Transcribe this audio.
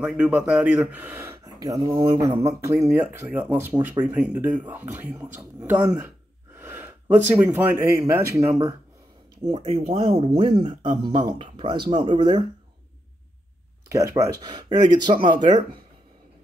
I can do about that either. I got it all over and I'm not cleaning yet because I got lots more spray paint to do. I'll clean once I'm done. Let's see if we can find a matching number or a wild win amount. Prize amount over there. Cash prize. We're going to get something out there.